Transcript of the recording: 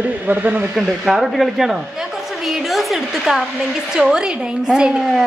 ഇവിടെ തന്നെ നിൽക്കുന്നുണ്ട്. കാറോട്ടി കളിക്കാണോ? ഞാൻ കുറച്ച് വീഡിയോസ് എടുത്തു, കാരണമെങ്കിൽ സ്റ്റോറി ഇടാം ഇൻസ്റ്റയിൽ.